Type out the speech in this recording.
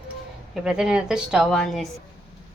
ఇప్పుడైతే నేనైతే stove on చేసి.